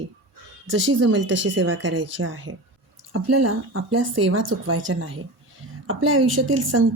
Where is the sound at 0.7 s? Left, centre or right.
Right.